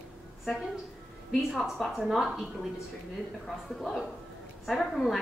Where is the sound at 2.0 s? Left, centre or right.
Centre.